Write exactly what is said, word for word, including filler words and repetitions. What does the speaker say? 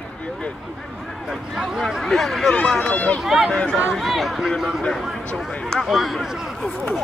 Get your motherfucking ass over here, you gonna play another down. Get your ass over here.